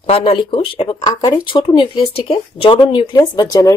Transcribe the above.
বা নালীকোষ এবং আকারে ছোট নিউক্লিয়াসটিকে জনন নিউক্লিয়াস বা জেনারেটিভ।